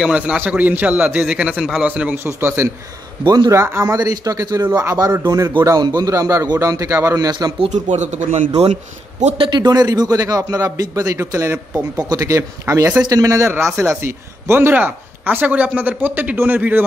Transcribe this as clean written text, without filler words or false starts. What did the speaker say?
কেমন আছেন? আশা করি ইনশাআল্লাহ যে যেখানে আছেন ভালো আছেন এবং সুস্থ আছেন। বন্ধুরা, আমাদের স্টকে চলে এলো আবারও ড্রোনের গোডাউন। বন্ধুরা, আমরা গোডাউন থেকে আবারও নিয়ে আসলাম প্রচুর পর্যাপ্ত পরিমাণ ড্রোন। প্রত্যেকটি ড্রোনের রিভিউ করে দেখাও আপনারা বিগ বাজার ইউটিউব চ্যানেলের পক্ষ থেকে। আমি অ্যাসিস্ট্যান্ট ম্যানেজার রাসেল আছি। বন্ধুরা, আশা করি আপনাদের প্রত্যেকটি ড্রোনের ভিডিও।